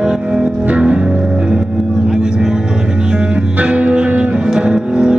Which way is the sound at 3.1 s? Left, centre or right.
Right.